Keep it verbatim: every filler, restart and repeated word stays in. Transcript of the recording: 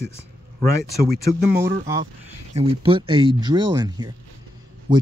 Right? So we took the motor off and we put a drill in here.